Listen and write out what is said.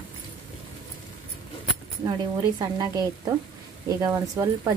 ನೋಡಿ, ಉರಿ ಸಣ್ಣಗೆ ಇತ್ತು. ಈಗ ಒಂದು ಸ್ವಲ್ಪ.